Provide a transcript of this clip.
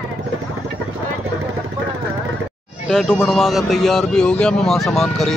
Tattoo बनवा के तैयार भी हो गया, मैं वहाँ सामान खरीद।